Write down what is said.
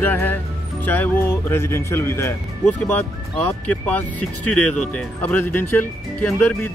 है चाहे वो रेजिडेंशियल वीज़ा है, उसके बाद आपके पास 60 डेज़ होते हैं। अब रेजिडेंशियल के अंदर भी